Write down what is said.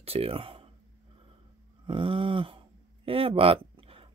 Too. Yeah, about